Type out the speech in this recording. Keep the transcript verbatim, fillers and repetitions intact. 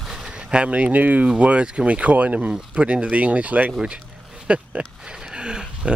How many new words can we coin and put into the English language?